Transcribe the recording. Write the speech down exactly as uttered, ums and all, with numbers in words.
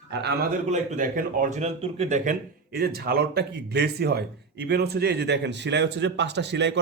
আর আমাদেরগুলো একটু দেখেন, অরিজিনাল তুর্কি দেখেন, এই যে ঝালরটা কি গ্লেসি হয়। ইভেন হচ্ছে যে এই যে দেখেন সেলাই হচ্ছে যে পাঁচটা সেলাই।